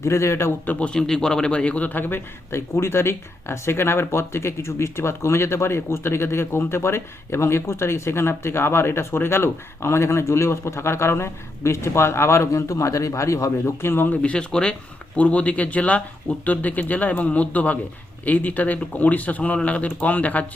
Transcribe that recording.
ধীরে ধীরে এটা উত্তর পশ্চিম দিক বরাবর এবার এগোতে থাকবে। তাই 20 তারিখ সেকেন্ড হাফের পর থেকে কিছু বৃষ্টিপাত কমে যেতে পারে, 21 তারিখের দিকে কমতে পারে এবং 21 তারিখ সেকেন্ড হাফ থেকে আবার এটা সরে গেলেও আমাদের এখানে জলীয় বাষ্প থাকার কারণে বৃষ্টিপাত আবারও কিন্তু মাঝারি ভারী হবে দক্ষিণবঙ্গে, বিশেষ করে পূর্ব দিকের জেলা, উত্তর দিকের জেলা এবং মধ্যভাগে। এই দিকটাতে একটু উড়িষ্যা সংলগ্ন এলাকাতে একটু কম দেখাচ্ছে।